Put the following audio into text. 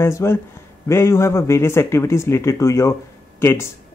As well, where you have a various activities related to your kids.